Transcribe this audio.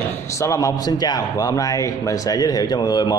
Sau là Mộc xin chào, và hôm nay mình sẽ giới thiệu cho mọi người một.